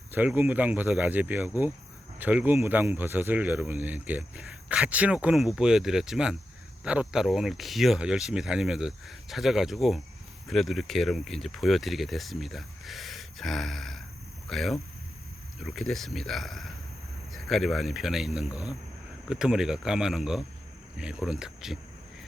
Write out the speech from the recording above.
절구무당버섯 아제비하고 절구무당버섯을 여러분께 같이 놓고는 못 보여드렸지만 따로따로 오늘 기어 열심히 다니면서 찾아가지고 그래도 이렇게 여러분께 이제 보여드리게 됐습니다. 자, 볼까요? 이렇게 됐습니다. 색깔이 많이 변해 있는 거, 끄트머리가 까마는 거, 예, 그런 특징.